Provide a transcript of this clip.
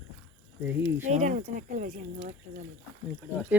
দেখি। এইটার মতন একটা পাইছি আমি একটা জালি।